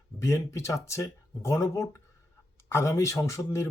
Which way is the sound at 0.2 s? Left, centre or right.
Left.